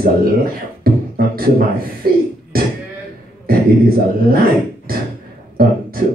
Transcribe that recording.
A lamp unto my feet, and it is a light unto